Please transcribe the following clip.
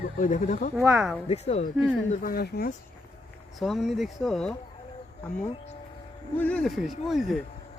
ওই দেখো দেখো। ওয়াও, দেখছো কি সুন্দর পাঙাশ মাছ? সোহামনি দেখছো আম্মু? ওই যে ফিশ, ওই যে।